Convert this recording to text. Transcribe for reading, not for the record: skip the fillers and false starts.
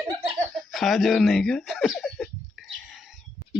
ખાજો નહીં કે.